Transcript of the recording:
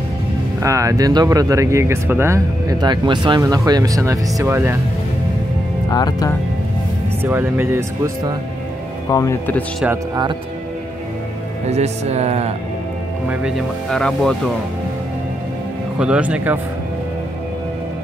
День добрый, дорогие господа. Итак, мы с вами находимся на фестивале арта, фестивале медиаискусства, Community 360 Art. Здесь мы видим работу художников.